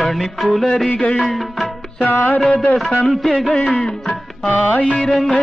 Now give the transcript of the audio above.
പണിപ്പുലരികൾ ശാരദ സന്ധ്യകൾ ആയിരങ്ങൾ.